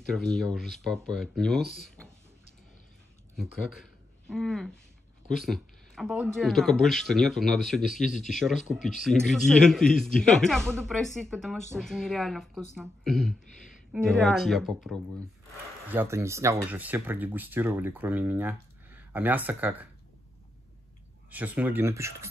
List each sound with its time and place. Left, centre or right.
0.1 s speech: centre
4.3 s speech: centre
21.3 s speech: centre